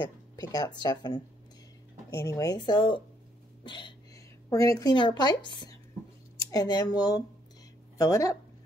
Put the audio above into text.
To pick out stuff. And anyway, so we're going to clean our pipes and then we'll fill it up.